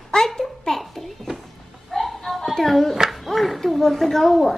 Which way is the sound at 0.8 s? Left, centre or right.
Centre.